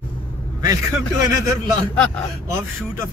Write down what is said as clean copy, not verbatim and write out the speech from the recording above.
Welcome to another vlog of shoot of.